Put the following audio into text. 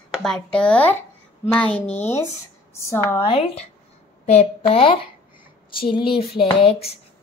Butter, mayonnaise, salt, pepper, chilli flakes.